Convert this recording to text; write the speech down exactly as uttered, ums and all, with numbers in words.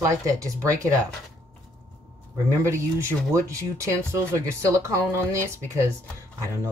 Like that, just break it up. Remember to use your wood utensils or your silicone on this, because I don't know.